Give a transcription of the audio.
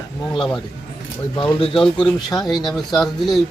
মোংলাবাড়ি। ওই বাউল রেজাউল করিম শাহ এই নামে চার্জ দিলে এই